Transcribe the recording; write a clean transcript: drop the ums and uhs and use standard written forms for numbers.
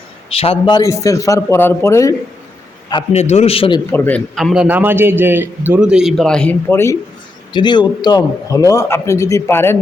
সাতবার ইস্তেগফার পড়ার পরে আপনি দরুদ শরীফ পড়বেন। আমরা নামাজে যে দরুদ ইব্রাহিম পড়ি, যদি উত্তম হলো আপনি যদি পারেন।